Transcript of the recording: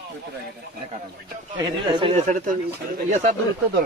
ইয়ে স্যার, দূরত্ব।